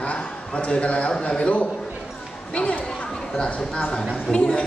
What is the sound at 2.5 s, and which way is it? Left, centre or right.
Speech, left.